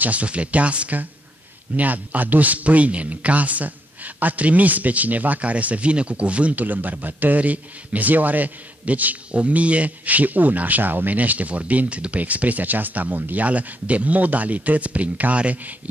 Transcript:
Cea sufletească, ne-a adus pâine în casă, a trimis pe cineva care să vină cu cuvântul îmbărbătării. Dumnezeu are, deci, 1001, așa, omenește vorbind, după expresia aceasta mondială, de modalități prin care